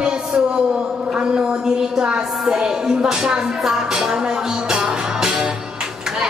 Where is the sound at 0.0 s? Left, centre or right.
Centre.